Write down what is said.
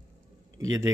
ये देख।